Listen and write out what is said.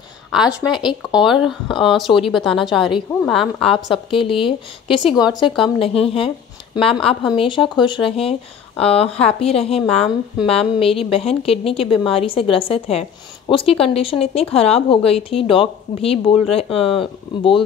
आज मैं एक और स्टोरी बताना चाह रही हूँ। मैम आप सबके लिए किसी गॉड से कम नहीं है। मैम आप हमेशा खुश रहें, हैप्पी रहें। मैम मेरी बहन किडनी की बीमारी से ग्रसित है। उसकी कंडीशन इतनी ख़राब हो गई थी, डॉग भी बोल।